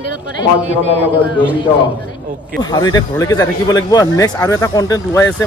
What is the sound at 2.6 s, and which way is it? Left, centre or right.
Speech, centre.